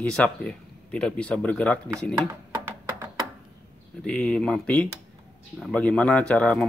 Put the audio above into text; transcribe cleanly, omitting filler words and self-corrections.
Menghisap ya, tidak bisa bergerak di sini. Jadi mati. Nah, bagaimana cara